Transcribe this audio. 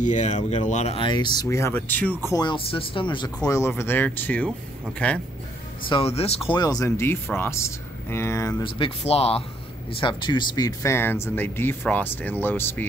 Yeah, we got a lot of ice. We have a 2-coil system. There's a coil over there too, okay? So this coil's in defrost, and there's a big flaw. These have 2-speed fans and they defrost in low speed.